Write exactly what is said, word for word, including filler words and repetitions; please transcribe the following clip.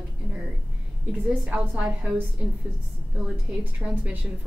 Inert. Exists outside host and facilitates transmission.